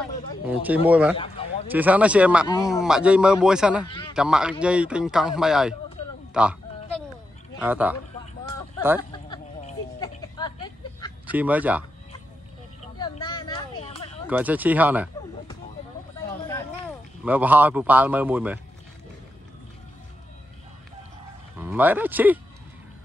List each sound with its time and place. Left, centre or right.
0.5 s speech: centre
1.1 s a sound: centre
1.7 s speech: centre
3.8 s speech: centre
4.1 s speech: centre
7.6 s speech: centre
9.9 s a sound: centre
11.3 s speech: centre
13.0 s a sound: centre
14.3 s speech: centre
17.2 s speech: centre
21.5 s speech: centre